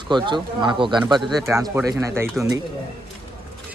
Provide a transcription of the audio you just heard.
చూసుకోవచ్చు, మనకు గణపతి అయితే ట్రాన్స్పోర్టేషన్ అయితే అవుతుంది.